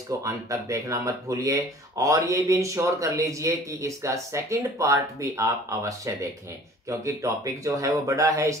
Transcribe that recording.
इसको अंत तक देखना मत भूलिए और ये भी इंश्योर कर लीजिए कि इसका सेकंड पार्ट भी आप अवश्य देखें, क्योंकि टॉपिक जो है वो बड़ा है।